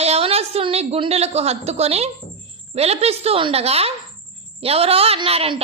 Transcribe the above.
యవనస్తుణ్ణి గుండెలకు హత్తుకొని విలపిస్తూ ఉండగా ఎవరో అన్నారంట.